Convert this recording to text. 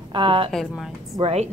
Helmites. Right.